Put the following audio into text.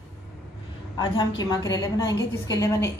आज हम कीमा करेले बनाएंगे, जिसके लिए मैंने